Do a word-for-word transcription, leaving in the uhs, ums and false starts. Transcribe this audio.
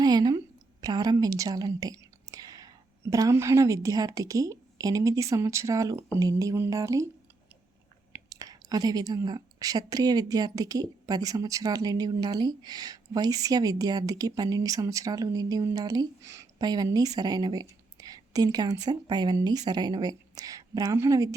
ఉపనయనం ప్రారంభించాలంటే బ్రాహ్మణ విద్యార్థికి ఎనిమిది సంవత్సరాలు నిండి ఉండాలి. అదేవిధంగా క్షత్రియ విద్యార్థికి పది సంవత్సరాలు నిండి ఉండాలి. వైశ్య విద్యార్థికి పన్నెండు సంవత్సరాలు నిండి ఉండాలి. పైవన్నీ సరైనవే. దీనికి ఆన్సర్ పైవన్నీ సరైనవే. బ్రాహ్మణ విద్య.